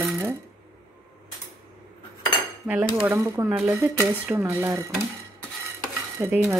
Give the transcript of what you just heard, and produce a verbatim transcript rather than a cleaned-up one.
மிளகு உடம்புக்கும் நல்லது, டேஸ்ட்டும் நல்லாயிருக்கும். இதையும்.